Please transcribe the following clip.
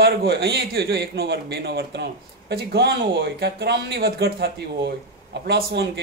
વર્ગ હોય, અહીંયા થયો જો એકનો વર્ગ, બેનો વર્ગ, ત્રણ, પછી ઘન હોય કે ક્રમની વધઘટ થતી હોય, આ +1.